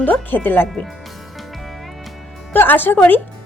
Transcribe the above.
খেতে লাগবে। তো আশা করি।